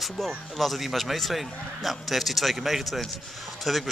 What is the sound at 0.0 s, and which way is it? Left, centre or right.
Speech, centre.